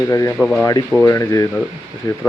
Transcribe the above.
കഴിയുമ്പോൾ വാടിപ്പോവുകയാണ് ചെയ്യുന്നത്. പക്ഷേ.